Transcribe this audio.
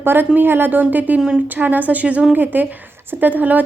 परत मी ह्याला 2 ते 3 मिनिट छान असं शिजवून घेते. सतत हलवत.